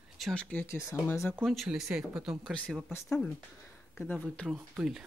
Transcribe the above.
Чашки эти самые закончились. Я их потом красиво поставлю, когда вытру пыль.